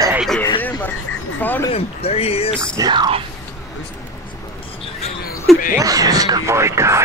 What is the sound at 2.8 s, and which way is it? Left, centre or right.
Speech, right.